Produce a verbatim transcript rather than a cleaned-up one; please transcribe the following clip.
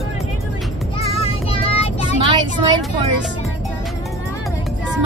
Smile, smile first.